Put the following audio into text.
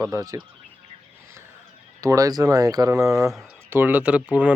कदाचित. तोडायचं नाही, कारण तोडलं तर पूर्ण.